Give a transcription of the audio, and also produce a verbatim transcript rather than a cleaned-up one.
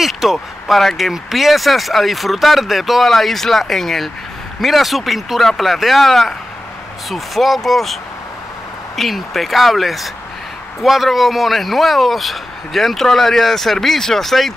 Listo para que empieces a disfrutar de toda la isla en él. Mira su pintura plateada, sus focos impecables, cuatro gomones nuevos, ya entró al área de servicio, aceite.